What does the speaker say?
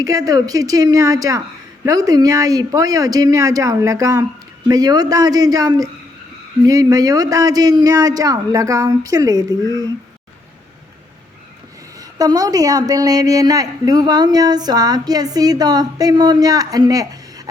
ကဲ့သို့ဖြစ်ခြင်းများကြောင့် လုပ်သူများ၏ပေါ့လျော့ခြင်းများကြောင့်၎င်း မရိုးသားခြင်းများကြောင့်၎င်းဖြစ်လေသည်။ သမုဒ္ဒရာပင်လယ်ပြင်၌ လူပေါင်းများစွာပျက်စီးသောသင်္ဘောများအနက်။